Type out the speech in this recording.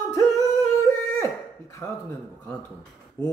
이 강한 톤 내는 거, 강한 톤.